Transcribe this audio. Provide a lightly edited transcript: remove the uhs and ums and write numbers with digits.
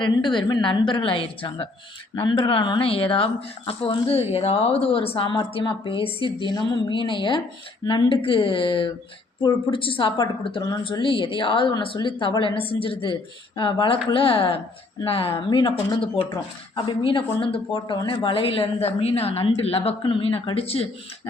ரெண்டு பேருமே நண்பர்கள் ஆயிடுச்சாங்க. நண்பர்களானோடனே ஏதாவது அப்போ வந்து ஏதாவது ஒரு சாமர்த்தியமாக பேசி தினமும் மீனையை நண்டுக்கு பிடிச்சி சாப்பாடு கொடுத்துடணும்னு சொல்லி எதையாவது ஒன்றை சொல்லி தவளை என்ன செஞ்சிருது, வலைக்குள்ளே மீனை கொண்டு வந்து போட்டுரும். அப்படி மீனை கொண்டு வந்து போட்டவுடனே வலையில் இருந்த மீனை நண்டு லபக்குன்னு மீனை கடித்து.